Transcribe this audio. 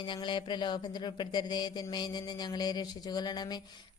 ഞങ്ങളെ പ്രലോഭനത്തിൽ ഉൾപ്പെടുത്തരുതേ, തിന്മയിൽ നിന്ന് ഞങ്ങളെ രക്ഷിച്ചുകൊള്ളണമേ.